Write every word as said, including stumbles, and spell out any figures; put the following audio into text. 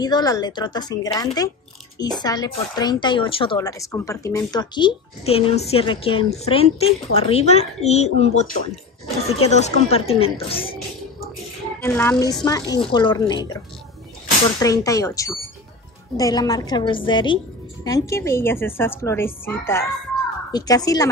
Las letrotas en grande y sale por treinta y ocho dólares. Compartimento aquí, tiene un cierre aquí enfrente o arriba y un botón. Así que dos compartimentos. En la misma en color negro por treinta y ocho. De la marca Rossetti. Vean qué bellas esas florecitas. Y casi la